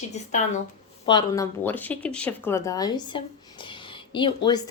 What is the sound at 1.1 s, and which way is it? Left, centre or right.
A woman's voice, centre.